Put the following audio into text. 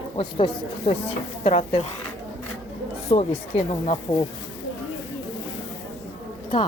Ось хтось втратив совість, кинув на пол. Так.